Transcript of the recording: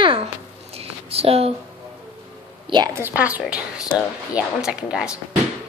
Now. So yeah, this password. So yeah, 1 second, guys.